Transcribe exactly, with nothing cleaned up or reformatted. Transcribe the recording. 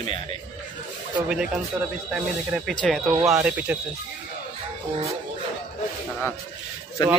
में आ रहे हैं। तो विजयकांत सर अभी इस टाइम में दिख रहे हैं पीछे हैं, तो वो आ रहे पीछे से। तो हाँ। तो।